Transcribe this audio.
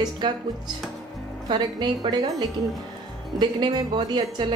Test का कुछ फर्क नहीं पड़ेगा, लेकिन देखने में बहुत ही अच्छा।